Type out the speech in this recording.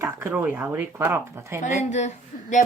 다크로 야우리 구하러 갑니다. 턴 end. End. 네.